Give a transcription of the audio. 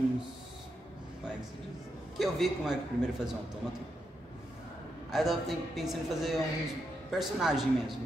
Como é que se diz? Que eu vi como é que primeiro fazer um autômato. Aí eu tava pensando em fazer uns personagens mesmo.